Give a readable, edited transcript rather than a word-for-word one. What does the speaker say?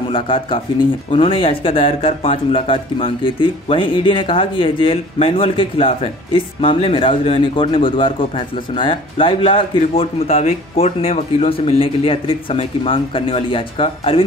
मुलाकात काफी नहीं है। उन्होंने याचिका दायर कर 5 मुलाकात की मांग की थी। वहीं ईडी ने कहा कि यह जेल मैनुअल के खिलाफ है। इस मामले में राउज रेवेन्यू कोर्ट ने बुधवार को फैसला सुनाया। लाइव लॉ की रिपोर्ट के मुताबिक कोर्ट ने वकीलों से मिलने के लिए अतिरिक्त समय की मांग करने वाली याचिका अरविंद।